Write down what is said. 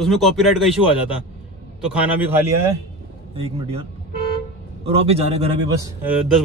उसमें कॉपीराइट का इशू आ जाता। तो खाना भी खा लिया है, एक मिनट यार, और वापिस जा रहे हैं घर अभी बस 10।